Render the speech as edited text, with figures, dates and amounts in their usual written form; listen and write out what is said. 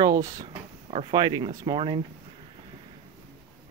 Girls are fighting this morning.